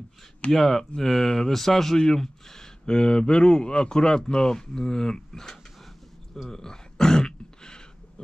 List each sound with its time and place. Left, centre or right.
0.5 s speech: centre
6.5 s throat clearing: centre